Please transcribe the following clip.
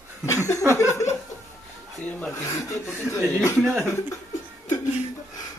Señor Márquez, ¿y usted por qué estudia Derecho? Eliminado.